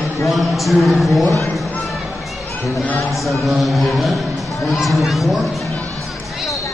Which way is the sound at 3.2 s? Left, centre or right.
Centre.